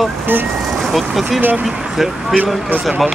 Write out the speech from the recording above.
Mutta sinä itse milloin kesämaa.